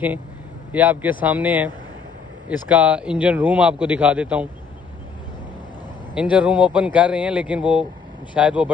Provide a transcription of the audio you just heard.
ये आपके सामने है। इसका इंजन रूम आपको दिखा देता हूँ। Engine room open कर रहे हैं लेकिन वो शायद वो।